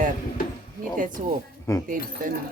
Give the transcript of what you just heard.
มีแต่โชคติดตัวนี้